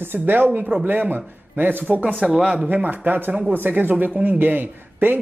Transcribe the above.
Se der algum problema, né, se for cancelado, remarcado, você não consegue resolver com ninguém. Tem